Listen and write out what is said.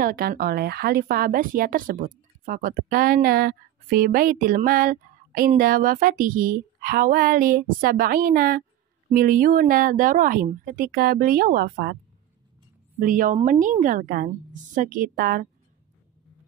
Oleh Khalifah Abbasiyah tersebut. Faqad kana fi baitil mal inda wafatihi hawali sab'ina milyuna darahim. Ketika beliau wafat, beliau meninggalkan sekitar